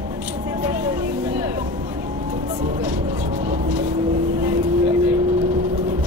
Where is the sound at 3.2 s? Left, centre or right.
Right.